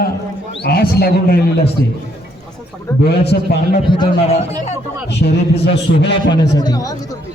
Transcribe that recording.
आस लागून राहिलेली असते, डोळ्याचं पारणं फिटवणारा शर्यतीचा सोहळा पाहण्यासाठी.